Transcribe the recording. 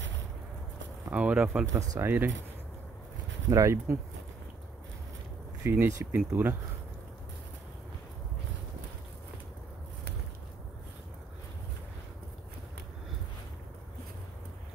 Ahora falta aire, drive, finish y pintura.